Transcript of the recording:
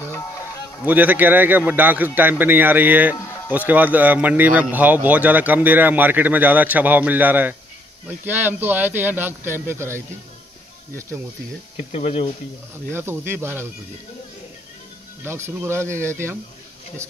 वो जैसे कह रहे हैं कि डाक टाइम पे नहीं आ रही है, उसके बाद मंडी में भाव बहुत ज़्यादा कम दे रहा है, मार्केट में ज़्यादा अच्छा भाव मिल जा रहा है। भाई क्या है, हम तो आए थे यहाँ, डाक टाइम पे कराई थी जिस टाइम होती है। कितने बजे होती है? अब यहाँ तो होती है 12 बजे। डाक शुरू करा के गए थे हम।